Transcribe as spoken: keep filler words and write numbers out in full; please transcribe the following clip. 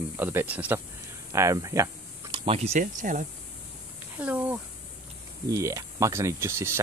Other bits and stuff. Um, yeah, Mikey's here. Say hello. Hello. Yeah, Mike is only just his second.